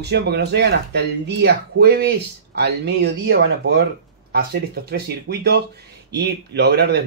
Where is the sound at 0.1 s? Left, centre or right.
Right.